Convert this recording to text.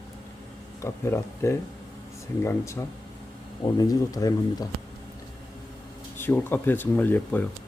카페라떼, 생강차, 메뉴도 다양합니다. 시골 카페 정말 예뻐요.